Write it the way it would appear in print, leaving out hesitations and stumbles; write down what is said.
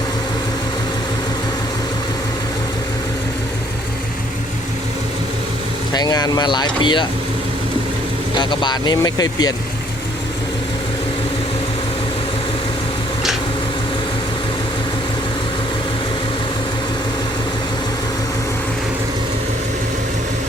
ใช้งานมาหลายปีแล้ว กากบาทนี้ไม่เคยเปลี่ยน